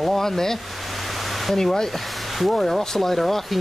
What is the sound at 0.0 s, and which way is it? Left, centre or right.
Speech, centre.